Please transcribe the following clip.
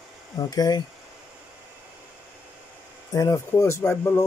Okay. And of course, right below